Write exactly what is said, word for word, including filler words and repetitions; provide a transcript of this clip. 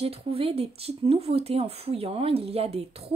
J'ai trouvé des petites nouveautés en fouillant. Il y a des trous.